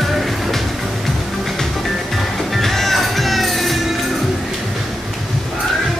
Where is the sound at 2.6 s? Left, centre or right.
Centre.